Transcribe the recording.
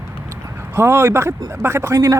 Hoy, bakit ako hindi na